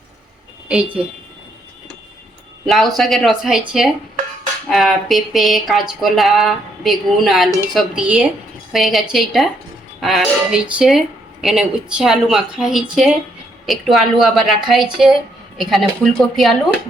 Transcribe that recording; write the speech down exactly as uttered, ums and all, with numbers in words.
এই যে লাউ শাকের রসা হয়েছে, পেঁপে, কাঁচকলা, বেগুন, আলু সব দিয়ে হয়ে গেছে এটা। আর হয়েছে এখানে উচ্ছে আলু মাখা হয়েছে, একটু আলু আবার রাখা হয়েছে, এখানে ফুলকপি আলু।